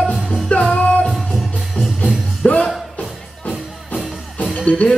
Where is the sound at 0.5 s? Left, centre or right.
Left.